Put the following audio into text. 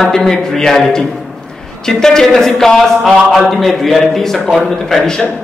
Ultimate reality. Chitta Cetasikas are ultimate realities according to the tradition.